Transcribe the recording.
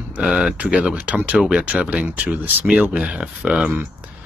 Together with Tomto, we are traveling to the Smeal. We have